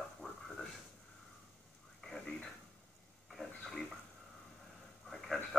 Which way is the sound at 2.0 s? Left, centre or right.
Centre.